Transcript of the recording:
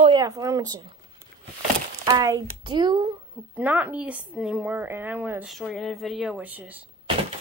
Oh yeah, I forgot to mention, I do not need this anymore, and I'm going to destroy it in a video, which is.